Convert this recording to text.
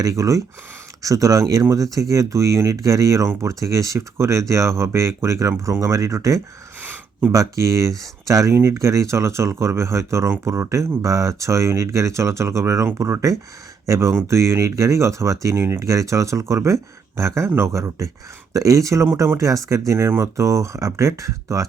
গাড়িগুলোই। সুতরাং এর মধ্যে থেকে 2 ইউনিট গাড়ি রংপুর থেকে শিফট করে দেওয়া হবে কুড়িগ্রাম ভুরুঙ্গামারী রুটে। বাকি 4 ইউনিট গাড়ি চলাচল করবে হয়তো রংপুর রুটে, বা 6 ইউনিট গাড়ি চলাচল করবে রংপুর রুটে এবং 2 ইউনিট গাড়ি অথবা 3 ইউনিট গাড়ি চলাচল করবে ঢাকা নওগাঁ রুটে। তো এই ছিল মোটামুটি আজকের দিনের মতো আপডেট। তো।